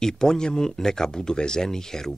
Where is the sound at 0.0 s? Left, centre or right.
Left.